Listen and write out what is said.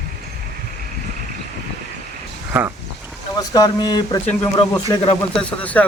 हां. नमस्कार, मी प्रचीन भीमराव भोसले, ग्रामपंचायत सदस्य.